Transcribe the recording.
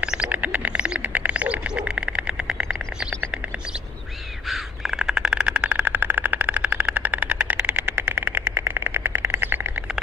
(no speech)